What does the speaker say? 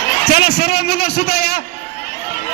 चला, सर्व मुलं सुद्धा या.